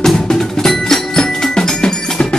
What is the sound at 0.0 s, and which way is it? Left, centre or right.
Percussion, centre.